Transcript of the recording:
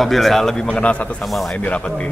Bisa lebih mengenal satu sama lain dirapetin.